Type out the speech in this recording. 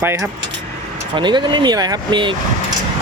ไปครับ ฝั่งนี้ก็จะไม่มีอะไรครับ มี